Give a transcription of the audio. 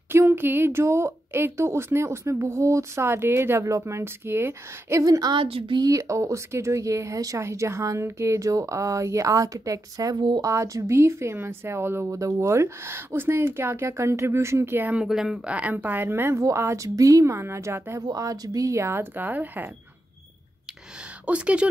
क्योंकि जो एक तो उसने उसमें बहुत सारे डेवलपमेंट्स किए। इवन आज भी उसके जो ये है शाहजहां के जो ये आर्किटेक्ट्स है वो आज भी फेमस है all over the world. उसने क्या क्या कंट्रीब्यूशन किया है मुग़ल एम्पायर में, वो आज भी माना जाता है, वो आज भी यादगार है। उसके जो।